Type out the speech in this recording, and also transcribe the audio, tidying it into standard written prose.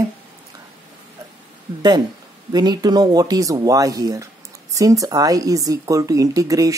Then we need to know what is y here. Since I is equal to integration